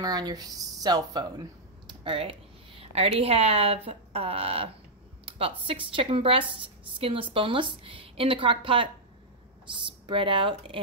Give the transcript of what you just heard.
On your cell phone. All right. I already have about 6 chicken breasts, skinless, boneless, in the crock pot, spread out.